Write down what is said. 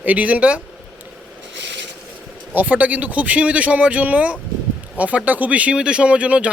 এই ডিজাইনটা, অফারটা কিন্তু খুব সীমিত সময়ের জন্য, অফারটা খুবই সীমিত সময়ের জন্য।